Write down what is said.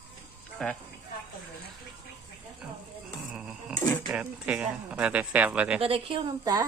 นะ เกิดที่ว่าแต่แซ่บว่าแต่ ก็ได้เคี้ยวน้ำตา